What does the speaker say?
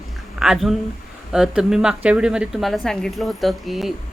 अजून तर मी मागच्या व्हिडिओमध्ये तुम्हाला सांगितलं होतं की.